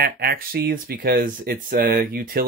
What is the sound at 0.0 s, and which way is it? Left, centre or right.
Speech, right.